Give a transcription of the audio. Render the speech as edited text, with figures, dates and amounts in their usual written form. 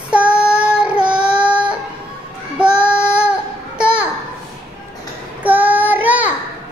स र ब त कर.